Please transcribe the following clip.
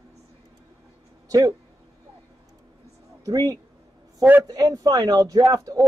2, 3, fourth and final draft.